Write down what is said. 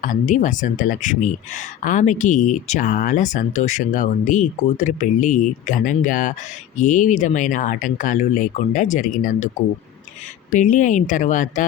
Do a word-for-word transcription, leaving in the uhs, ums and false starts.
అంది వసంతలక్ష్మి. ఆమెకి చాలా సంతోషంగా ఉంది కూతురు పెళ్ళి ఘనంగా ఏ విధమైన ఆటంకాలు లేకుండా జరిగినందుకు. పెళ్ళి అయిన తర్వాత.